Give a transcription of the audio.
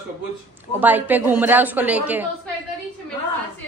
वो बाइक पे घूम रहा है उसको लेके। तो उसका इधर ही मेरे पास।